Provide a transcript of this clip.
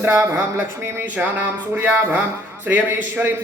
చంద్రాభాం లక్ష్మీమీశానాం సూర్యాభాం శ్రియమీశ్వరీం.